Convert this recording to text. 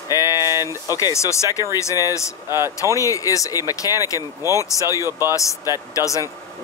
And okay, so second reason is Tony is a mechanic and won't sell you a bus that doesn't